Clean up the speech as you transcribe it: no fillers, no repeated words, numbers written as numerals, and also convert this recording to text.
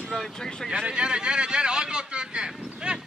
Gyere, gyere, gyere, gyere, hagyd ott őket!